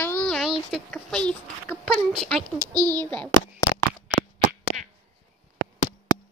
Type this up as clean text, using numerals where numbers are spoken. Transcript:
I took a face, took a punch, I'm evil.